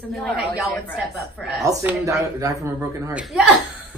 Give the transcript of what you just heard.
Something like that, y'all would step up for us. I'll sing Die From a Broken Heart. Yeah.